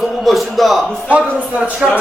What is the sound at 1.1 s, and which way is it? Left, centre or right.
Speech, right.